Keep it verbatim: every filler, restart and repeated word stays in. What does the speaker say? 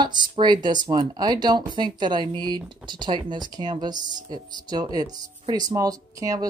Not sprayed this one. I don't think that I need to tighten this canvas. It's still, it's pretty small canvas.